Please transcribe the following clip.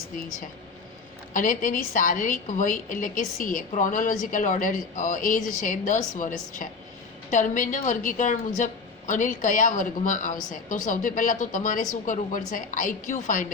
છે અને તેની શારીરિક વય એટલે કે CA, chronological order એજ છે, 10 વર્ષ છે. ટર્મેનના વર્ગીકરણ મુજબ અનિલ કયા વર્ગમાં આવશે? તો સૌથી પહેલાં તો તમારે શું કરવું પડશે? IQ find.